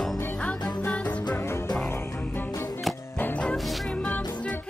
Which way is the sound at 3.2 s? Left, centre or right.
Centre.